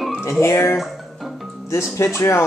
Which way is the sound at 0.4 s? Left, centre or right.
Left.